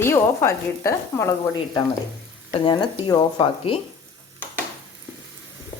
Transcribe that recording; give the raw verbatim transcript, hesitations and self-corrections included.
തീ ഓഫാക്കിയിട്ട് മുളക് പൊടി ഇട്ടാൽ മതി. അപ്പം ഞാൻ തീ ഓഫാക്കി.